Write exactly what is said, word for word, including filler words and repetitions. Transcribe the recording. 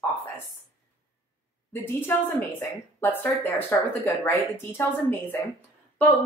office. The detail's amazing. Let's start there. Start with the good, right? The detail's amazing. But